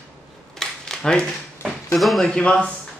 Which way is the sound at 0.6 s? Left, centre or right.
Centre.